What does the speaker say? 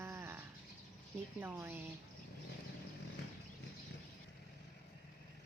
นิดหน่อย